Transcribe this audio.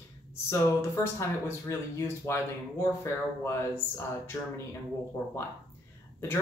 So the first time it was really used widely in warfare was Germany in World War I. The